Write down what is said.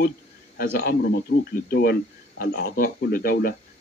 هذا أمر متروك للدول الأعضاء، كل دولة.